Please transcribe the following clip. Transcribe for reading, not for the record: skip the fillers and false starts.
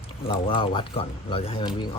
เราก็วัดก่อน เราจะให้มันวิ่ง